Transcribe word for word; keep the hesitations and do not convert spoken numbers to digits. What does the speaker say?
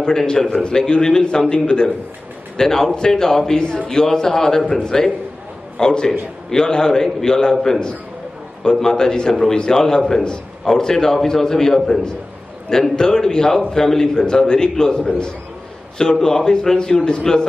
Confidential friends, like you reveal something to them. Then outside the office, you also have other friends, right? Outside. We all have, right? We all have friends. Both Matajis and Prabhujis, we all have friends. Outside the office also we have friends. Then third, we have family friends or very close friends. So to office friends, you disclose.